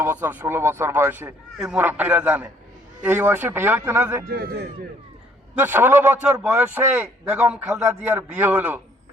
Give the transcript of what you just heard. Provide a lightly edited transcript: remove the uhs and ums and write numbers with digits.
বছর 16 বছর বয়সে, এই মুরব্বীরা জানে এই বয়সে বিয়ে হইতো না যে। তো 16 বছর বয়সে বেগম খালেদা জিয়ার বিয়ে হলো।